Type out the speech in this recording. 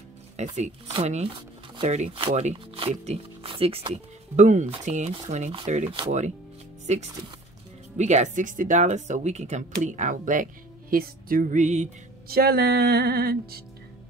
Let's see, 20, 30, 40, 50, 60. Boom, 10, 20, 30, 40, 60. We got $60 so we can complete our Black History Challenge.